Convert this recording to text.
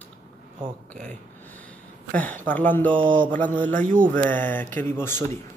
Ok. Parlando della Juve, che vi posso dire?